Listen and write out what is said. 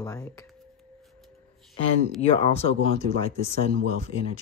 Like, and you're also going through like this sudden wealth energy.